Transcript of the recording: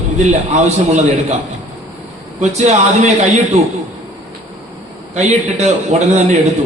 ഇതിൽ ആവശ്യമുള്ളത് എടുക്കാം. കൊച്ച് ആദ്യമേ കൈയിട്ടിട്ട് ഉടനെ തന്നെ എടുത്തു.